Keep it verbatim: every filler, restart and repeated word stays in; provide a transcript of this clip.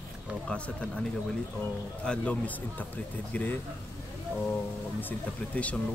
Oo khaasatan aniga weli oo aada loo misinterpretate gareeyey oo misinterpretation.